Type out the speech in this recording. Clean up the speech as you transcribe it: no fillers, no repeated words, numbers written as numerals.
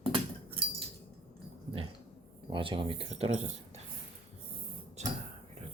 네, 와셔가 밑으로 떨어졌습니다. 자, 밀어.